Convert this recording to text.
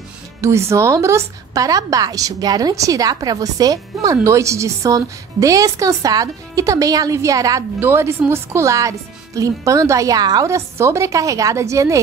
dos ombros para baixo. Garantirá para você uma noite de sono descansado e também aliviará dores musculares, limpando aí a aura sobrecarregada de energia.